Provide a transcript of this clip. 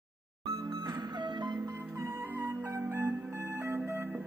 (no speech)